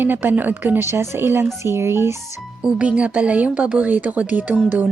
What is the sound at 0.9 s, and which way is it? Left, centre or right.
A woman's voice, right.